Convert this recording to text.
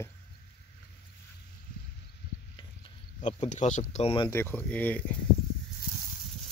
आपको दिखा सकता हूँ मैं, देखो ये।